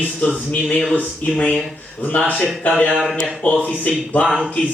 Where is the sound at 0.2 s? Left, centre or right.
Left.